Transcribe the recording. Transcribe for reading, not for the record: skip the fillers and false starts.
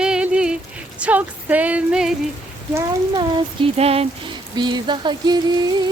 Çok sevmeli, gelmez giden bir daha geri.